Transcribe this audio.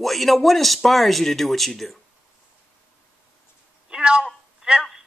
What inspires you to do what you do? You know, just